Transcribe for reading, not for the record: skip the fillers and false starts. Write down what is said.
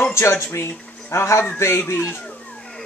Don't judge me. I don't have a baby.